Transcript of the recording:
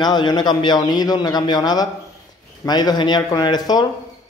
Nada, yo no he cambiado nidos, no he cambiado nada. Me ha ido genial con el Aerosol.